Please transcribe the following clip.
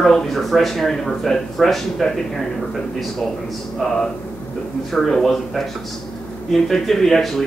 These are fresh herring that were fed, fresh infected herring that were fed to these sculpins. The material was infectious. The infectivity actually